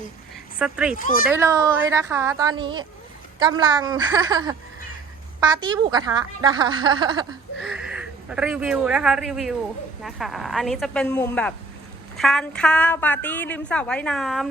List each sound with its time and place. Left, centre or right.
0.6 s a woman's voice: centre
0.9 s speech: left
1.3 s a woman's voice: centre
7.6 s a woman's voice: centre